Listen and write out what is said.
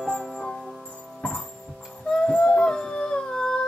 (no speech)